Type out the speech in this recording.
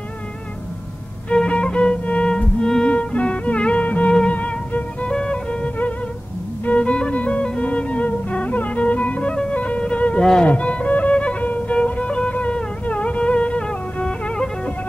Yes.